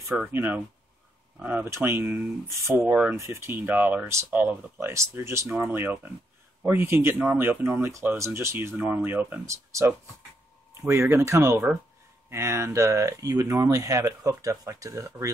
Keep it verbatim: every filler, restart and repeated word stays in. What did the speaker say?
For, you know, uh, between four and fifteen dollars all over the place. They're just normally open. Or you can get normally open, normally closed, and just use the normally opens. So we are gonna come over, and uh, you would normally have it hooked up like to the